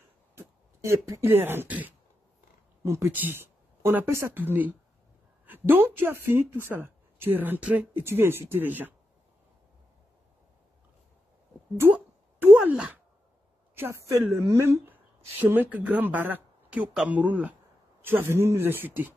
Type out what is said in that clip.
Et puis il est rentré. Mon petit, on appelle ça tourner. Donc tu as fini tout ça là. Tu es rentré et tu viens insulter les gens. Toi là, tu as fait le même chemin que Grand Barak qui est au Cameroun là. Tu vas venir nous insulter.